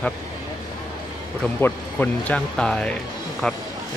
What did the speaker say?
ครับ ปฐมบทคนจ้างตายครับ